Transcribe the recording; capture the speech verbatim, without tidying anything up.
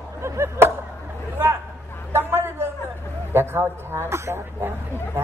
ถึงละยังไม่ได้ดึงเลย จะเข้าชาร์จแป๊บนะ